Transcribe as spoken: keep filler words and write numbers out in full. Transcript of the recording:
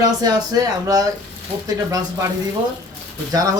ব্রাঞ্চে আছে, আমরা প্রত্যেকটা ব্রাঞ্চে পাঠিয়ে দিব। তো যারা।